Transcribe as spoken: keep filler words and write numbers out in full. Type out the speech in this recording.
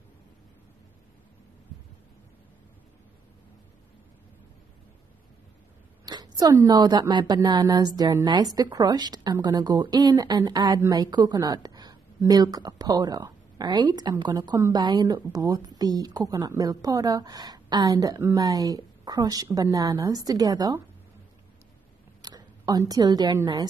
So now that my bananas, they're nicely crushed, I'm gonna go in and add my coconut milk powder. All right, I'm gonna combine both the coconut milk powder and my crushed bananas together until they're nice.